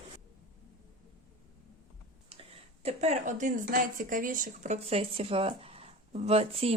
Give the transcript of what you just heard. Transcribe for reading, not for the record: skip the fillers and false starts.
Тепер один з найцікавіших процесів в цій